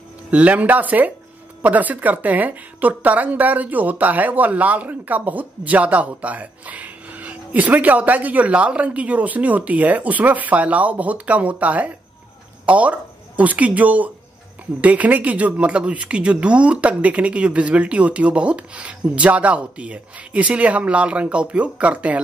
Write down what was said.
Lambda से प्रदर्शित करते हैं। तो तरंग दैर्ध्य जो होता है वह लाल रंग का बहुत ज्यादा होता है। इसमें क्या होता है कि जो लाल रंग की जो रोशनी होती है उसमें फैलाव बहुत कम होता है और उसकी जो देखने की जो मतलब उसकी जो दूर तक देखने की जो विजिबिलिटी होती है वो बहुत ज्यादा होती है, इसीलिए हम लाल रंग का उपयोग करते हैं।